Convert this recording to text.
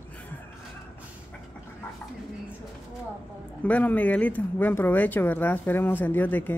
Bueno, Miguelito, buen provecho, ¿verdad? Esperemos en Dios de que